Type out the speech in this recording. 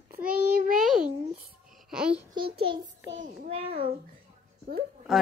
Three rings, and he can spin round.